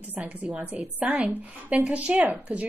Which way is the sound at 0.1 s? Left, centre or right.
Right.